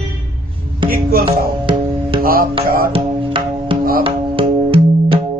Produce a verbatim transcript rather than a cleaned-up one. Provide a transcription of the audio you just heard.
Equal sound, half, চার, half.